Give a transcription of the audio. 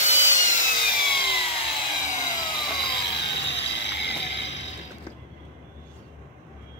(no speech)